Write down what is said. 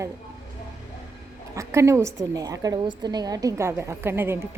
అక్కడనే వస్తున్నాయి, అక్కడ వస్తున్నాయి కాబట్టి ఇంకా అవి అక్కడనే తెంపి.